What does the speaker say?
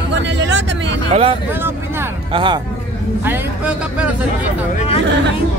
Con el elote me Hola. ¿Puedo opinar? Ajá. Ahí hay un pollo campero cerquita.